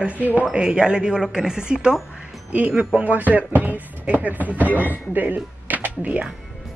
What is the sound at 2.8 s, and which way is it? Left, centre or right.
Speech, right.